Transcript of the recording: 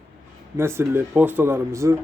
nesilli postalarımızı.